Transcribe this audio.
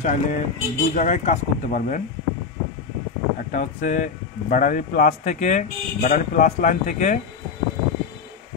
চাইলে দু জায়গায় কাজ করতে পারবেন। একটা হচ্ছে ব্যাটারি প্লাস থেকে, battery plus line থেকে।